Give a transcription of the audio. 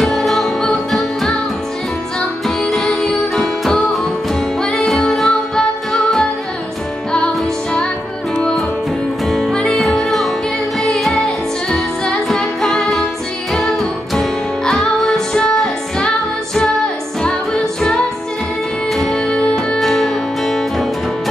You don't move the mountains, I'm needing you to move. When you don't part the waters, I wish I could walk through. When you don't give me answers as I cry out to you, I will trust, I will trust, I will trust in you.